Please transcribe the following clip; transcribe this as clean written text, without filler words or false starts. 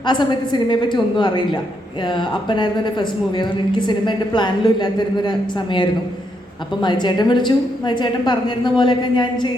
ആ സമയത്ത് സിനിമയെ പറ്റി ഒന്നും അറിയില്ല. അപ്പനായിരുന്നു എന്റെ ഫസ്റ്റ് മൂവി. അതുകൊണ്ട് എനിക്ക് സിനിമ എന്റെ പ്ലാനിലും ഇല്ലാത്തിരുന്നൊരു സമയമായിരുന്നു. അപ്പം മഹിച്ചേട്ടൻ വിളിച്ചു. മഹിച്ചേട്ടൻ പറഞ്ഞിരുന്ന പോലെയൊക്കെ ഞാൻ.